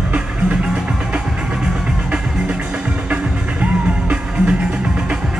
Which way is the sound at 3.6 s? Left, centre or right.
Right.